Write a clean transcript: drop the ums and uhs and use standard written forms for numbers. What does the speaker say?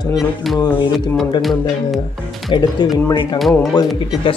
வந்து 123 ரன் வந்து எடுத்து வின் பண்ணிட்டாங்க. 9 விக்கெட்.